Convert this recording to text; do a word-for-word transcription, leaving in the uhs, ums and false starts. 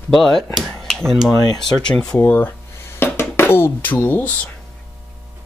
But in my searching for old tools,